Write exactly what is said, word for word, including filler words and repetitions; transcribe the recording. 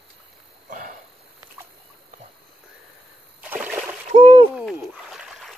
Woo!